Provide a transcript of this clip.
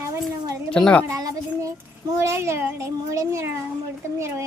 చిన్నగా. 3 3 7 21, 3 8 24, 3 9 20.